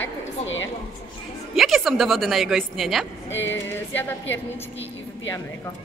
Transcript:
Tak, istnieje. Jakie są dowody na jego istnienie? Zjada pierniczki i wypija mleko.